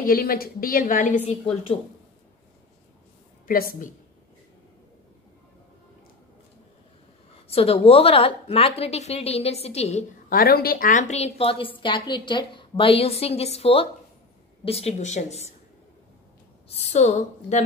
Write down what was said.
Element dl value is equal to plus B. So the overall magnetic field intensity around the Amperian path is calculated by using these four distributions. So the